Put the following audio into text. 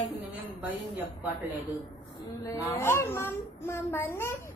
నువ్వేం భయం చెప్పుకోవట్లేదు.